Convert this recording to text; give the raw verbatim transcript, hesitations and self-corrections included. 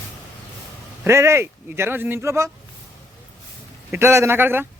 రే రే, ఈ జ్వరం వచ్చింది, ఇంట్లో పో. ఇట్లా లేదు, నా కాడికి రా.